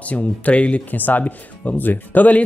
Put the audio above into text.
um trailer, quem sabe, vamos ver. Então ali.